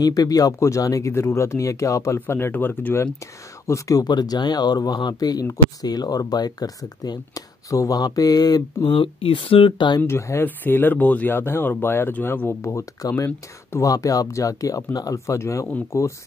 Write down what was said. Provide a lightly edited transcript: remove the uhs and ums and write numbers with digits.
पे भी आपको जाने की ज़रूरत नहीं है कि आप अल्फ़ा नेटवर्क जो है उसके ऊपर जाएं और वहाँ पे इनको सेल और बाय कर सकते हैं। सो वहाँ पे इस टाइम जो है सेलर बहुत ज़्यादा हैं और बायर जो है वो बहुत कम है, तो वहाँ पे आप जाके अपना अल्फ़ा जो है उनको।